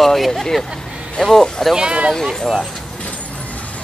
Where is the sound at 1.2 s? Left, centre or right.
Left.